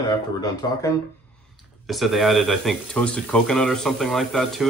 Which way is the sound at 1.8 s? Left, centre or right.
Centre.